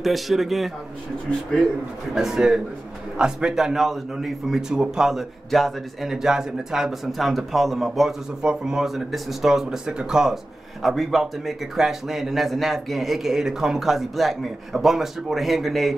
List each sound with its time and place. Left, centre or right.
0.0 s speech: centre
2.1 s a man's voice: centre